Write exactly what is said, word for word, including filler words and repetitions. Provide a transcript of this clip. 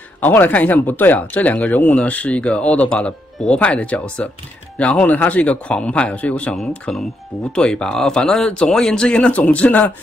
啊，后来看一下不对啊，这两个人物呢是一个奥德巴的博派的角色，然后呢他是一个狂派，所以我想可能不对吧？啊，反正总而言之，那总之呢。